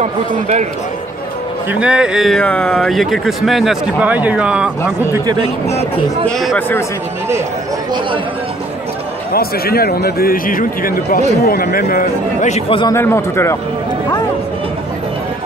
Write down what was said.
Un peloton de Belges qui venait et il y a quelques semaines, à ce qui paraît, il y a eu un groupe du Québec qui est passé aussi. Non, c'est génial, on a des gilets jaunes qui viennent de partout, on a même... Ouais, j'ai croisé un Allemand tout à l'heure.